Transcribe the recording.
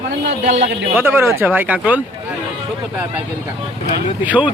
কত করে হচ্ছে ভাই কাঁকরোল? 70 টাকা পাইকারি।